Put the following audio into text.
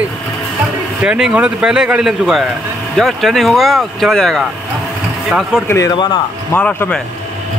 Training होने से पहले गाड़ी लग चुका है, जस्ट ट्रेनिंग होगा चला जाएगा ट्रांसपोर्ट के लिए रवाना महाराष्ट्र में।